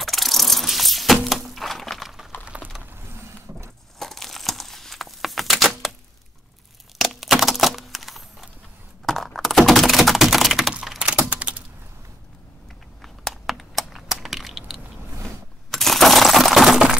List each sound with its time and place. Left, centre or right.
0.0 s a sound: centre
2.5 s mechanisms: right
4.0 s crumpling: centre
7.0 s crack: centre
9.0 s computer keyboard: centre
11.0 s typing: centre
13.0 s a sound: centre
14.1 s crushing: centre
15.7 s coin: centre